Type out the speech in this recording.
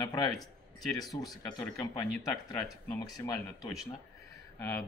Направить те ресурсы, которые компания и так тратит, но максимально точно.